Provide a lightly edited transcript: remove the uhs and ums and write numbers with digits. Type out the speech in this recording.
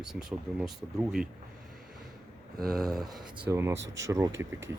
892. Це у нас от широкий такий.